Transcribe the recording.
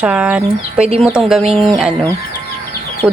Pwede mo tong gawing ano, food.